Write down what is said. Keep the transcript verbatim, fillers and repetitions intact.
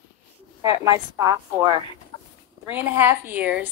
At my spa for three and a half years.